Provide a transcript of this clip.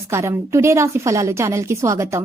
నమస్కారం. టుడే రాశి ఫలాలు ఛానల్ కి స్వాగతం.